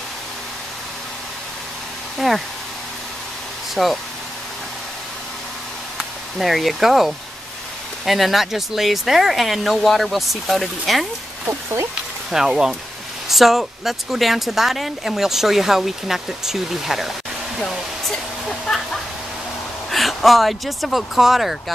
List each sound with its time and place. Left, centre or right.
2.1 s speech: centre
3.7 s speech: centre
5.9 s speech: centre
11.4 s speech: right
12.3 s speech: centre